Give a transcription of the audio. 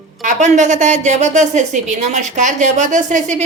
आपण बघत आहात जबरदस्त रेसिपी. नमस्कार, जबरदस्त रेसिपी.